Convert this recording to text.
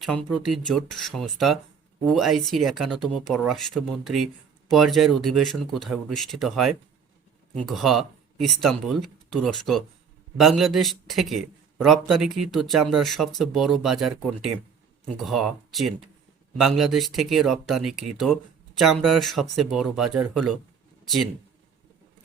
সম্প্রতি জোট সংস্থা ওআইসির ৫১তম পররাষ্ট্রমন্ত্রী পর্যায়ের অধিবেশন কোথায় অনুষ্ঠিত হয়? ঘ, ইস্তাম্বুল, তুরস্ক। বাংলাদেশ থেকে রপ্তানিকৃত চামড়ার সবচেয়ে বড় বাজার কোনটি? ঘ, চীন। বাংলাদেশ থেকে রপ্তানিকৃত চামড়ার সবচেয়ে বড় বাজার হলো চীন।